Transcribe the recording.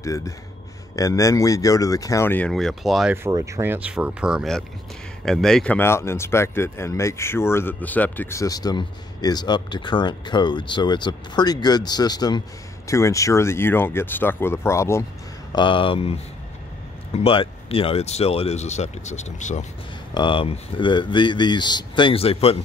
And then we go to the county and we apply for a transfer permit, and they come out and inspect it and make sure that the septic system is up to current code. So it's a pretty good system to ensure that you don't get stuck with a problem. But you know, it is a septic system. So these things they put in